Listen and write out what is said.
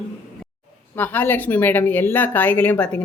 Mahalakshmi madam எல்லா காய்களையும் பார்த்தீங்கன்னா.